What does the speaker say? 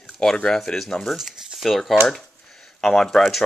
Autograph, it is numbered. Filler card. Ahmad Bradshaw.